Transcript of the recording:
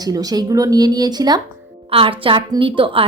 ছিল, সেইগুলো নিয়ে নিয়েছিলাম। আর চাটনি তো।